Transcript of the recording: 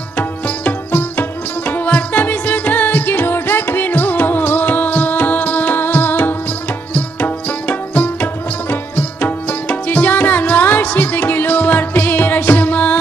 ورته مې زړه د ګیلو ډک وینو، چې جانان راشي د ګیلو ورتېره شمه.